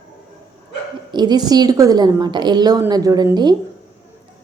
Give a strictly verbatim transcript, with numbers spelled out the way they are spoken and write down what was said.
ఇది సీడ్ కొదులు అనమాట. ఎల్లో ఉన్నది చూడండి.